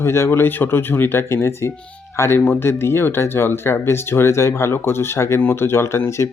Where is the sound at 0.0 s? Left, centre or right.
Left.